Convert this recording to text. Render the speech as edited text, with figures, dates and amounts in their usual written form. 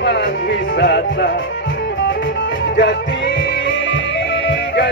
Wisata Jati.